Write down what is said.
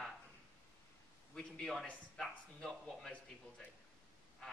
We can be honest, that's not what most people do.